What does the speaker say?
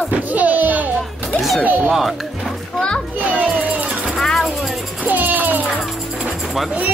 This is a clock. Clock. Hour. What?